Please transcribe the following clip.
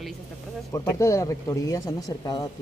Realiza este proceso. Por parte de la rectoría se han acercado a ti.